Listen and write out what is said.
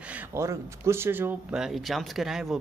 और कुछ जो एग्जाम्स कराएं वो।